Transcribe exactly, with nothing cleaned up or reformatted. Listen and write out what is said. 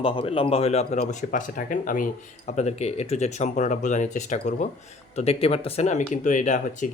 হবে, লম্বা হলেও আপনারা অবশ্যই পাশে থাকেন, আমি আপনাদেরকে এ টু জেড সম্পূর্ণটা বোঝানোর চেষ্টা করব। তো দেখতে পারতেছেন আমি কিন্তু এটা হচ্ছে।